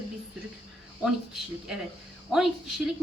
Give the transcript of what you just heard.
Bir sürü 12 kişilik, evet. 12 kişilik.